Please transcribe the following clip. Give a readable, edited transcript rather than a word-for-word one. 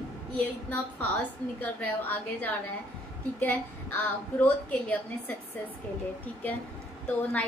ये इतना फास्ट निकल रहा है, आगे जा रहा है, ठीक है, ग्रोथ के लिए, अपने सक्सेस के लिए, ठीक है। तो।